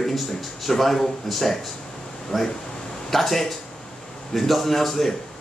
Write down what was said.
Instincts, survival and sex, right? That's it. There's nothing else there.